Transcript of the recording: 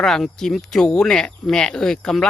รั่งกิมจูเนี่ย แม่เอ้ย กำล